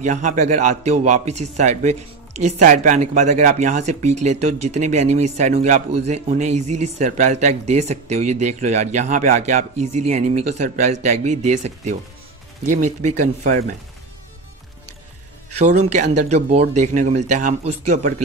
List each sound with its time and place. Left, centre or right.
0.0 s speech: right
11.2 s speech: right
13.4 s speech: right
15.5 s speech: right